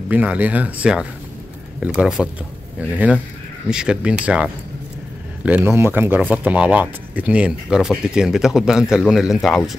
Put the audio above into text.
كاتبين عليها سعر الجرافطة، يعني هنا مش كاتبين سعر لأن هما كام جرافطة مع بعض، اتنين جرافتتين، بتاخد بقى انت اللون اللي انت عاوزه.